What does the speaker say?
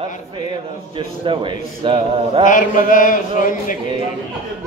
Her faither's just a waster, her mither's on the game.